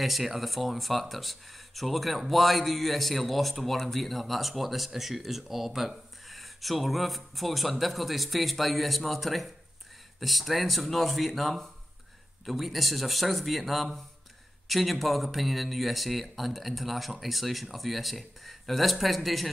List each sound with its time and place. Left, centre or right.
0.0 s speech: centre